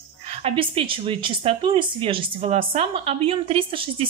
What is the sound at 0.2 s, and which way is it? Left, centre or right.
Speech, right.